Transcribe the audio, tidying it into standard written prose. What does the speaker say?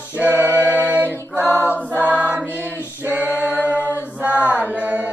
Sieńko łzami się zalewa.